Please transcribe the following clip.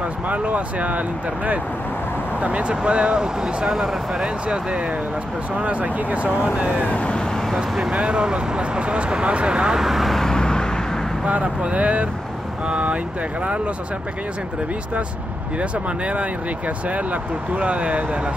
Plasmarlo hacia el internet. También se puede utilizar las referencias de las personas aquí que son las personas con más edad, para poder integrarlos, hacer pequeñas entrevistas y de esa manera enriquecer la cultura de las